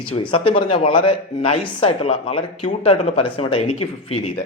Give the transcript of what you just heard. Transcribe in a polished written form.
പോയി. സത്യം പറഞ്ഞാൽ വളരെ നൈസായിട്ടുള്ള, വളരെ ക്യൂട്ടായിട്ടുള്ള പരസ്യമായിട്ടാണ് എനിക്ക് ഫീൽ ചെയ്തത്.